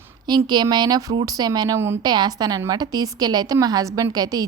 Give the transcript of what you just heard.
ఇంకేమైనా ఫ్రూట్స్ ఏమైనా ఉంటే వేస్తానమాట. తీసుకెళ్ళి అయితే మా హస్బెండ్కి అయితే.